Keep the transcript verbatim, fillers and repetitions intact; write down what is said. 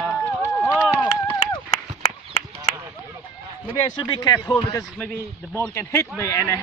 Oh. Maybe I should be careful because maybe the ball can hit me and I.